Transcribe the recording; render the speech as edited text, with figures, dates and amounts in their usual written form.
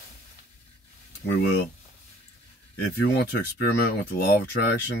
We will. If you want to experiment with the law of attraction,